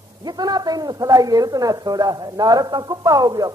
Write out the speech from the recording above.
جتنا تینوں سلائیے اتنا تھوڑا ہے۔ نارد تاں کپا ہو گیا۔